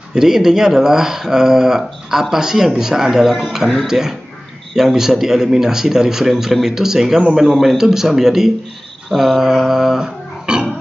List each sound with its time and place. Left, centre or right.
0.1 s speech: centre
7.4 s a man's voice: centre
7.7 s speech: centre
9.1 s a sound: centre